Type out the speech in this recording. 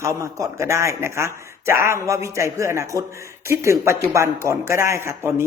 เขามาก่อนก็ได้นะคะ จะอ้างว่าวิจัยเพื่ออนาคตคิดถึงปัจจุบันก่อนก็ได้ค่ะตอนนี้